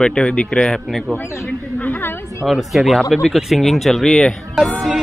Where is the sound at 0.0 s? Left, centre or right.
Centre.